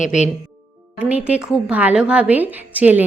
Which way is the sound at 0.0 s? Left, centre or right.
Left.